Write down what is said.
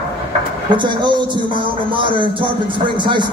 Which I owe to my alma mater, Tarpon Springs High School.